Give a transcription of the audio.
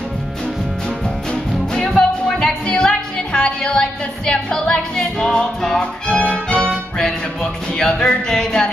Who will you vote for next election? How do you like the stamp collection? Small talk. Read in a book the other day that